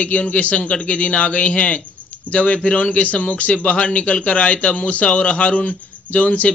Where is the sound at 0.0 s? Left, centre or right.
Left.